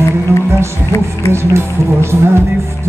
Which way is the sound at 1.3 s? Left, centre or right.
Right.